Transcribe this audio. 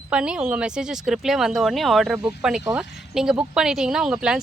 பண்ணி உங்கள் messages reply வந்த உடனே ஆர்டர் புக் பண்ணிக்கோங்க. நீங்கள் புக் பண்ணிட்டீங்கன்னா உங்கள் பிளான்ஸ்.